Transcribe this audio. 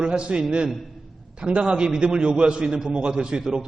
할 수 있는, 당당하게 믿음을 요구할 수 있는 부모가 될 수 있도록.